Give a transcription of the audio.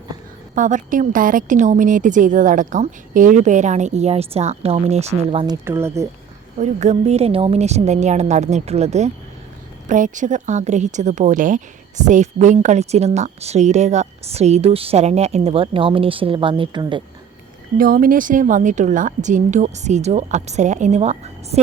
Power team direct nominate ചെയ്തതടക്കം 7 പേരാണ് ഈ ആഴ്ച നോമിനേഷനിൽ വന്നിട്ടുള്ളത്. ഒരു ഗംഭീര നോമിനേഷൻ തന്നെയാണ് നടന്നിട്ടുള്ളത്. പ്രേക്ഷകർ ആഗ്രഹിച്ചതുപോലെ സേഫ് ഗെയിം കളിച്ചിരുന്ന ശ്രീരേഖ, ശ്രീതു, ശരണ്യ എന്നിവർ നോമിനേഷനിൽ വന്നിട്ടുണ്ട്. നോമിനേഷനിൽ വന്നിട്ടുള്ള ജിൻഡോ, സിജോ, അപ്സര എന്നിവ.